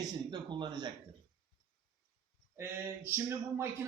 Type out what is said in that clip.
Kesinlikle kullanacaktır. Şimdi bu makine